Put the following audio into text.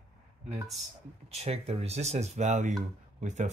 Let's check the resistance value with the